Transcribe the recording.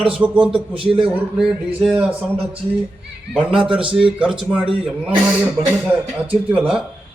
ಮಾಡಿಸ್ಬೇಕು ಅಂತ ಖುಷಿಲೇ ಹುರುಪ್ಲೆ DJ sound ಹಚ್ಚಿ, ಬಣ್ಣ ತರಿಸಿ, ಖರ್ಚು ಮಾಡಿ, ಎಲ್ಲ ಮಾಡಿ ಬಣ್ಣ ಹಚ್ಚಿರ್ತೀವಲ್ಲ.